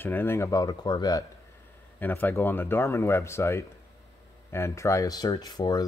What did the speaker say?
Anything about a Corvette. And if I go on the Dorman website and try a search for